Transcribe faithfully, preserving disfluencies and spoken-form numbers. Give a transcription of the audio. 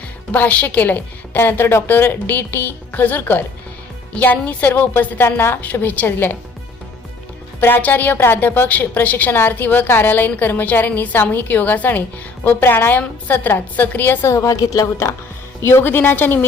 भाष्य केलंय. त्यानंतर doctor D T Khajurkar यांनी सर्व उपस्थितांना शुभेच्छा दिल्या. प्राचार्य, प्राध्यापक, शि- प्रशिक्षणार्थी व कार्यालयीन कर्मचाऱ्यांनी सामूहिक योगासने व प्राणायाम सत्रात सक्रिय सहभाग घेतला होता. योग दिनाच्या निमित्त.